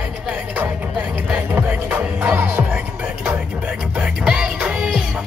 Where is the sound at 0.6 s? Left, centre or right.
Right.